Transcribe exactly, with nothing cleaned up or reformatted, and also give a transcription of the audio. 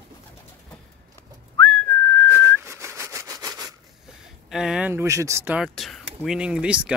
And we should start weaning these guys.